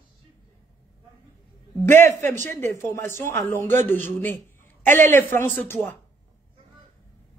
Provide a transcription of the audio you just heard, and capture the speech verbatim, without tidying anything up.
B F M, chaîne d'information en longueur de journée. Elle est les France trois.